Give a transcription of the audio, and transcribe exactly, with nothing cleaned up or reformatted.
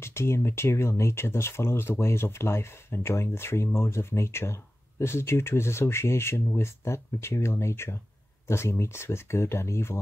Entity in material nature thus follows the ways of life, enjoying the three modes of nature. This is due to his association with that material nature. Thus he meets with good and evil.